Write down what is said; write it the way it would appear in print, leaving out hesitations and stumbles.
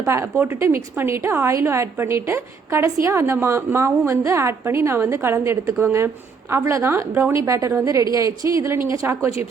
போட்டுட்டு மிக்ஸ் பண்ணிவிட்டு ஆயிலும் ஆட் பண்ணிவிட்டு கடைசியாக அந்த மாவும் வந்து ஆட் பண்ணி நான் வந்து கலந்து எடுத்துக்குவேங்க. அவ்வளோதான், ப்ரௌனி பேட்டர் வந்து ரெடி ஆயிடுச்சு. இதில் நீங்கள் சாக்கோ சிப்ஸ்.